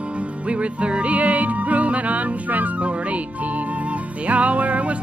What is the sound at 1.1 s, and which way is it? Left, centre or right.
Music, right.